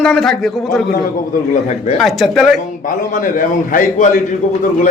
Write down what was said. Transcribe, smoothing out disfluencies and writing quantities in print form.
দামে থাকবে কবুতরগুলো। কবুতরগুলো থাকবে। আচ্ছা, তাহলে এবং ভালো মানের এবং হাই কোয়ালিটির কবুতরগুলো।